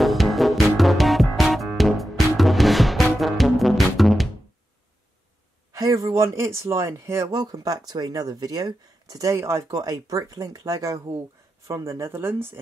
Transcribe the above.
Hey everyone, it's Lion here. Welcome back to another video. Today I've got a Bricklink Lego haul from the Netherlands.